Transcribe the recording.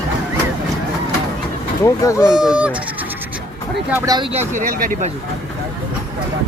શું કહેશો અલ્પેશભાઈ? ફરીથી આપણે આવી ગયા છીએ રેલગાડી બાજુ.